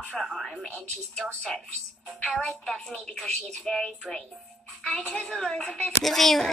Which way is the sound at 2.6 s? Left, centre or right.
Centre.